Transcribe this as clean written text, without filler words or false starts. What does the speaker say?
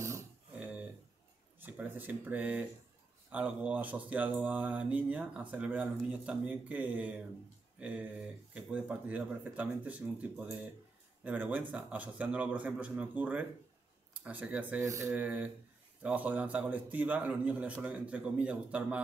¿No? Si parece siempre algo asociado a niñas, hacerle ver a los niños también que puede participar perfectamente sin ningún tipo de vergüenza. Asociándolo, por ejemplo, se me ocurre, así que hacer trabajo de danza colectiva, a los niños que les suelen, entre comillas, gustar más.